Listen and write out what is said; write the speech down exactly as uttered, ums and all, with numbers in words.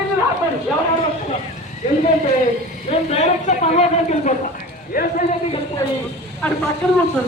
ఆపండి, ఎవరు వస్తున్నారు? ఎందుకంటే నేను డైరెక్ట్ గా పరలోకానికి వెళ్ళిపోతా, ఏసై దగ్గరికి వెళ్ళిపోయి అది పక్కన కూర్చోండి.